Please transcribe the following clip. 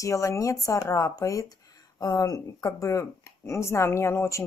Тело не царапает, как бы, не знаю, мне оно очень